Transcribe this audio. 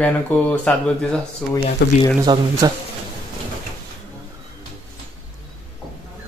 बिहानको 7 बज्दैछ। सो यहाँको भ्यू हेर्न सक्नुहुन्छ।